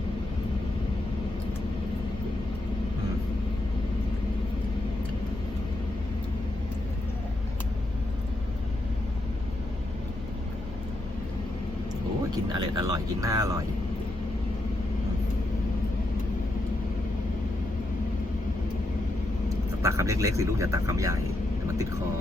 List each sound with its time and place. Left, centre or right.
12.3 s speech: centre
19.5 s speech: centre